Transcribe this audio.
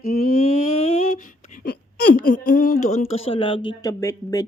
Doon ka sa lagi sa bed.